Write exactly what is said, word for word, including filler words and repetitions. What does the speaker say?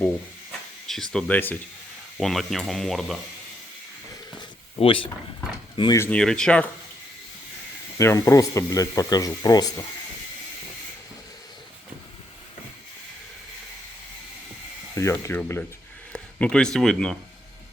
Чи сто десять. Он от нього морда. Ось нижній рычаг. Я вам просто, блядь, покажу. Просто. Як його, блядь. Ну, то есть видно.